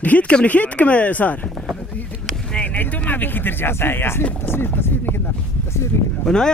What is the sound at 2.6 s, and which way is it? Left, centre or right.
Speech, left.